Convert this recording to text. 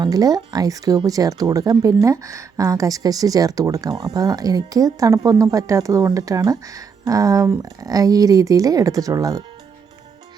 Ice cube ചേർത്ത് കൊടുക്കാം, പിന്നെ കശകശ് ചേർത്ത് കൊടുക്കാം. അപ്പോൾ എനിക്ക് തണുപ്പൊന്നും പറ്റാത്തത് കൊണ്ടിട്ടാണ് ഈ രീതിയിൽ എടുത്തിട്ടുള്ളത്.